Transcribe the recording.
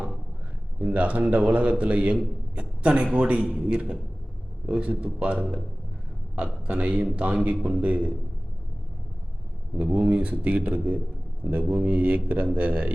இந்த அகண்ட உலகத்தில் எத்தனை கோடி உயிர்கள் யோசித்து பாருங்கள். அத்தனையும் தாங்கி கொண்டு இந்த பூமியை சுற்றிக்கிட்டு இருக்கு. இந்த பூமியை இயக்கிற அந்த